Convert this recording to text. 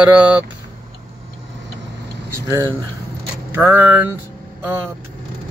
Up. He's been burned up.